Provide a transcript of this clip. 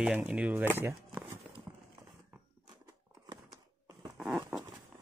Yang ini dulu guys ya.